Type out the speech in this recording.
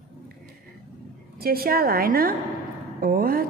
接下来呢，我。